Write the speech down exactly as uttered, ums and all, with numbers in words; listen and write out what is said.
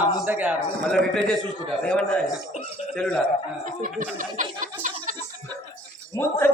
ముద్దగారు. మళ్ళీ రిటర్న్ చేసి చూసుకుంటారు. ఏమన్నా సెల్లులా ముద్ద.